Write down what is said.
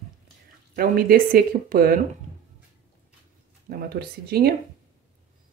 Pra umedecer aqui o pano. Dá uma torcidinha.